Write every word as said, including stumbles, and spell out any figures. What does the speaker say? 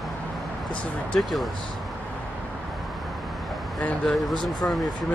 This is ridiculous. And uh, it was in front of me a few minutes.